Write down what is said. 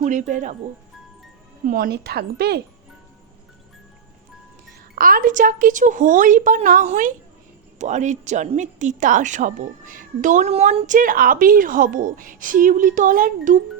ঘুরে বেড়াবো, মনে থাকবে? আর যা কিছু হই বা না হই, পরের জন্মে তিতাস হব, দোলমঞ্চের আবির হব, শিউলিতলার।